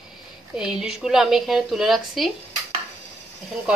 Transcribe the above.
এই ইলিশগুলো আমি এখানে তুলে রাখছি। এখন।